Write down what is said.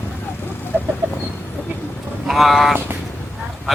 Mga.